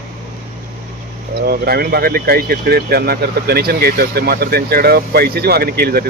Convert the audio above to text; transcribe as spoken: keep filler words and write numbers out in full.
अ, ग्रामीण भागातले काही शेतकरी आहेत, त्यांना खरं तर कनेक्शन घ्यायचं असतं, मात्र त्यांच्याकडं पैशाची मागणी केली जाते.